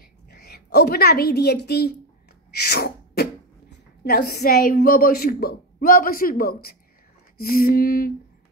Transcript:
Open up ADHD. Now say Robo Suit Mode. Robo Suit Mode. Zoom.